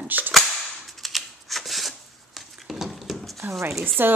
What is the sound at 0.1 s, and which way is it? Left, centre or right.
Speech, right.